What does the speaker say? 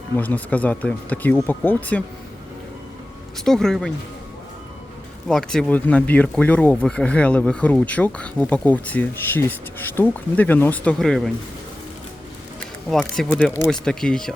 Можна сказати, в такій упаковці 100 гривень. В акції буде набір кольорових гелевих ручок в упаковці 6 штук, 90 гривень. В акції буде ось такий.